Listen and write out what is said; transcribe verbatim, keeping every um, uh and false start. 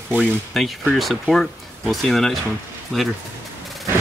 For you. Thank you for your support. We'll see you in the next one. Later.